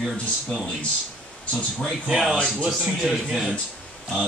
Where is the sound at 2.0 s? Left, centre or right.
Centre.